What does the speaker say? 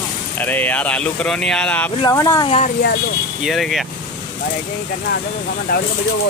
अरे यार आलू करो नहीं यार आप। लाओ ना यार, ये आलू। ये रे क्या? भाई, ऐसे ही करना आता तो सामान डाल के।